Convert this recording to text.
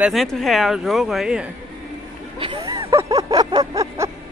R$ 300 o jogo aí.